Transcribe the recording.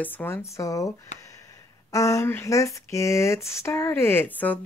This one. So let's get started. So